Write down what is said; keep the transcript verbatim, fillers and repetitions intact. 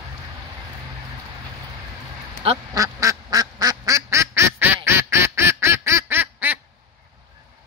Up. Stay.